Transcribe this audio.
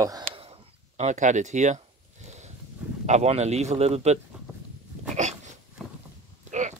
I'll cut it here. I want to leave a little bit.